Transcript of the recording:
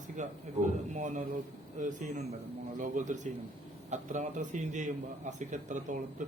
Monologue സീനുണ്ടല്ലോ, monologue പോലത്തെ ഒരു സീനുണ്ട്. അത്രമാത്രം സീൻ ചെയ്യുമ്പോൾ ആസിക്ക് എത്രത്തോളം.